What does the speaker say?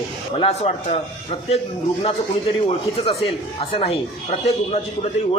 मला असं वाटतं, प्रत्येक रुग्णाचं कुणीतरी ओळखीचंच असेल असं नाही. प्रत्येक रुग्णाची कुठेतरी ओळख.